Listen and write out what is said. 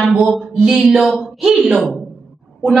Jambo lilo hilo.